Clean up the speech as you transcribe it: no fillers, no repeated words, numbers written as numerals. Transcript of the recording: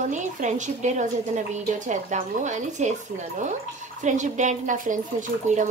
Friendship day రోజు ఏదైనా video చేద్దాము అని చేస్తున్నాను. ఫ్రెండ్షిప్ డే అంటే నా ఫ్రెండ్స్ని చూపించడం.